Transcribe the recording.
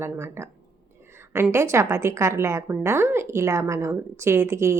అనమాట. అంటే చపాతీ కర్ర లేకుండా ఇలా మనం చేతికి.